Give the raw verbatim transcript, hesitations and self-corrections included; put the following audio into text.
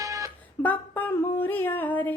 Bappa Morya ray.